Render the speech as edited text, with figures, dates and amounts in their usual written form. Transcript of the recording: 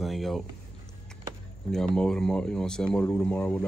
Thing out. You got more tomorrow, you know what I'm saying? More to do tomorrow.